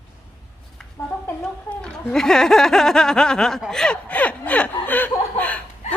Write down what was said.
เราต้องเป็นลูกครึ่งนะคะ